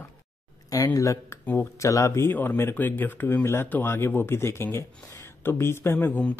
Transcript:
And luck वो चला भी और मेरे को एक गिफ्ट भी मिला, तो आगे वो भी देखेंगे। तो बीच पे हमें घूमते।